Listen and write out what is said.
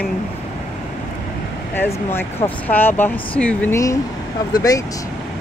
As my Coffs Harbour souvenir of the beach.